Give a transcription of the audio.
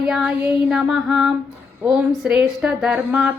నమః. ఓం శ్రేష్ఠధర్మాత్మకాయై.